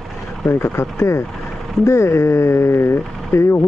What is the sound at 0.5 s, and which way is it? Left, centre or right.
Speech, left.